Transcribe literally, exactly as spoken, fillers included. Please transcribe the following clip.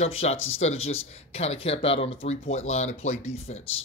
Jump shots instead of just kind of camp out on the three-point line and play defense.